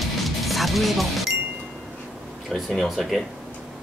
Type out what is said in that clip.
サブエボ。海鮮にお酒。